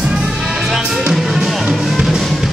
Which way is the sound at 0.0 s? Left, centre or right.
Right.